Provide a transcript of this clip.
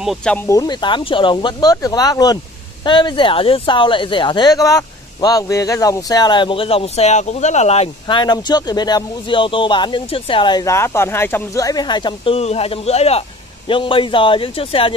148 triệu đồng vẫn bớt được các bác luôn. Thế mới rẻ chứ sao lại rẻ thế các bác. Vâng, vì cái dòng xe này một cái dòng xe cũng rất là lành. 2 năm trước thì bên em Vũ Duy ô tô bán những chiếc xe này giá toàn 250 với 240, 250 đấy ạ. Nhưng bây giờ những chiếc xe như